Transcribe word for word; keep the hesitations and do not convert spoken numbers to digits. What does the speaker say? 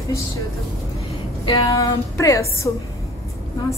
Vestido. É, preço. Nossa.